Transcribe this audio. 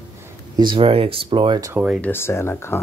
He's very exploratory, this anaconda.